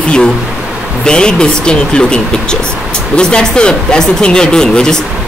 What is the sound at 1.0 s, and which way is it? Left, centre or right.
Speech, centre.